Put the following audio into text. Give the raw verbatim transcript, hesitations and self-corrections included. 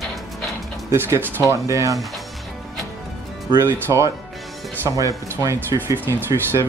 This gets tightened down really tight, somewhere between two fifty and two seventy.